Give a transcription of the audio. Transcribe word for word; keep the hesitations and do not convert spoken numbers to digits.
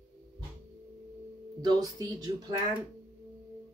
Those seeds you plant.